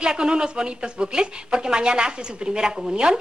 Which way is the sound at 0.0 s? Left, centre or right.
Right.